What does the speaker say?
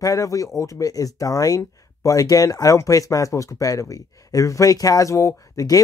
Competitively, Ultimate is dying, but again, I don't play Smash Bros. Competitively. If you play casual, the game